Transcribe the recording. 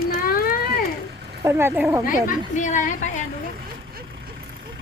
น้อย เพิ่นมาแต่ของ ไหน เพิ่น มีอะไรให้ป้าแอนดู